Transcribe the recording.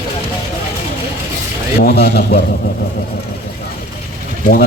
മൂന്നാം നമ്പർ. മൂന്നാം.